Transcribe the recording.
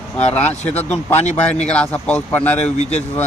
शेतातून पाणी बाहेर निघाला असा पाऊस पडणार आहे. विजेचं.